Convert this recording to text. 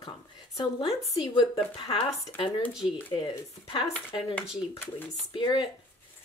So let's see what the past energy is. Past energy, please, Spirit.